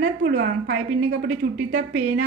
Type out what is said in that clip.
පුළුවන්. පයිපින් එක අපිට චුට්ටක් පේන.